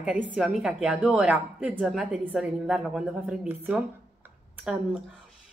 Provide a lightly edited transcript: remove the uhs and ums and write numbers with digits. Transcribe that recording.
Carissima amica che adora le giornate di sole in inverno quando fa freddissimo.